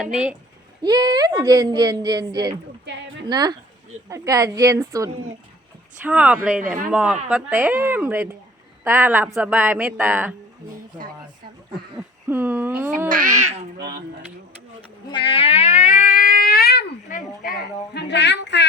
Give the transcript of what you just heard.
นี้ เย็นเย็นเย็นเย็นเย็น นะ อากาศเย็นสุด ชอบเลยเนี่ยหมอกก็เต็มเลย ตาหลับสบายไหมตา หืม น้ำ น้ำค่ะ